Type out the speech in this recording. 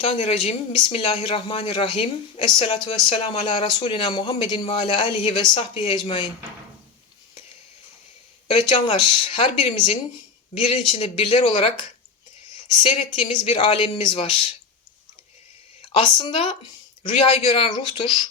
Şeytanirracim. Bismillahirrahmanirrahim. Esselatu vesselamu ala Resulina Muhammedin ve ala alihi ve sahbihi ecmain. Evet canlar, her birimizin birin içinde birler olarak seyrettiğimiz bir alemimiz var. Aslında rüyayı gören ruhtur.